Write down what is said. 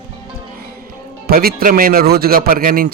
పవిత్రమైన రోజుగా పరిగణించి.